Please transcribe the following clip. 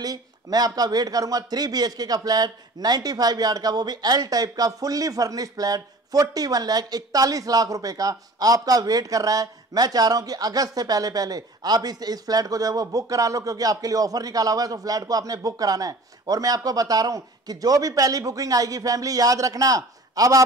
मैं आपका वेट करूंगा। 3 BHK का फ्लैट 95 यार्ड का, वो भी एल टाइप का, fully furnished flat 41 lakh, 41 lakh रुपए का आपका वेट कर रहा है। मैं चाह रहा हूं कि अगस्त से पहले पहले आप इस फ्लैट को जो है वो बुक करा लो, क्योंकि आपके लिए ऑफर निकाला हुआ है, तो फ्लैट को आपने बुक कराना है। और मैं आपको बता रहा हूं कि जो भी पहली बुकिंग आएगी फैमिली, याद रखना, अब आप।